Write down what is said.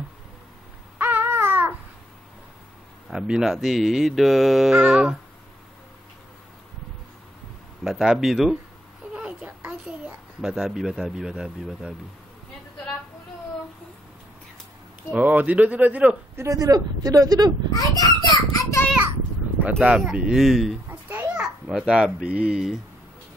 Abi nak tidur. Batabi tu. Batabi, batabi, batabi, batabi. Yang tutup lampu dulu. Oh, tidur, tidur, tidur. Tidur, tidur, tidur, tidur. Batabi. Batabi.